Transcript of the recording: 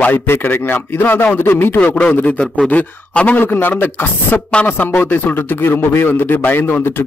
வாய்ப்பே கிடைக்கலாம். இதனால தான் வந்துட்டு மீட்டூல கூட வந்துட்டு தற்போது அவங்களுக்கு நடந்த கசப்பான சம்பவத்தை சொல்றதுக்கு ரொம்பவே வந்துட்டு பயந்து வந்துட்டு.